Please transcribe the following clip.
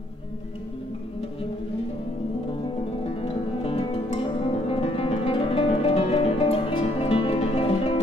(no speech)